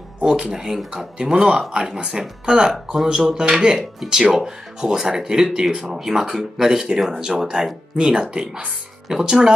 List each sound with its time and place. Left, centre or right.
0.2 s speech: right